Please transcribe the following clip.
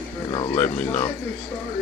You know, let me know.